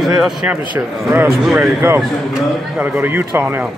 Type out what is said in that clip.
That's championship for us. We're ready to go. Got to go to Utah now.